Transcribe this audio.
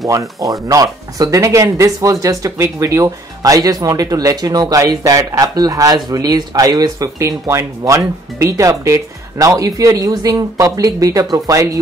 1 or not. So then again, this was just a quick video. I just wanted to let you know guys that Apple has released iOS 15.1 beta update. Now if you are using public beta profile, you